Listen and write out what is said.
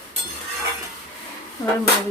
এবার।